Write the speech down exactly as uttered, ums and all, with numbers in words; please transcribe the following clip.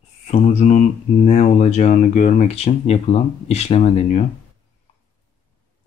Sonucunun ne olacağını görmek için yapılan işleme deniyor.